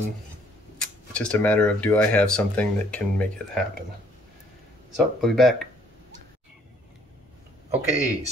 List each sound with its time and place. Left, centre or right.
0.7 s speech: centre
4.9 s speech: centre
7.7 s speech: centre